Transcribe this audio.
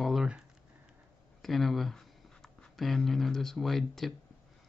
Kind of a pen, you know, this wide tip.